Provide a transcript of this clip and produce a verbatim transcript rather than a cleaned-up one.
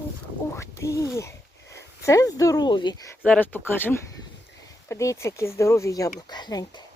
Ух ти! Це здорові. Зараз покажемо. Подивіться, які здорові яблука. Гляньте.